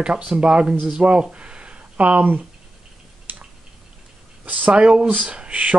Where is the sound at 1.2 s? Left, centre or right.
Right.